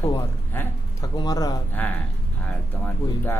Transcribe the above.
হ্যাঁ, ঠাকুমারা। হ্যাঁ, আর তোমার দুটা।